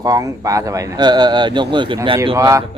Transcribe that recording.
ของป๋าสบายนะ เออเออเออยกมือขึ้นแมนอยู่ จังซี่บ่